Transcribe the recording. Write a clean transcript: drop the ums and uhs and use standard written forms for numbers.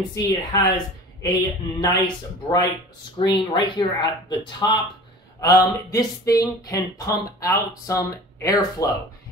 See, it has a nice bright screen right here at the top. This thing can pump out some airflow.